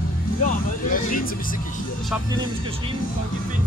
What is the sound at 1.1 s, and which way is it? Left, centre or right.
Music, left.